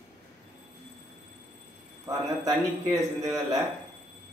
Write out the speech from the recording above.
பாருங்கள், தண்ணி கீழே சிந்தவே இல்லை.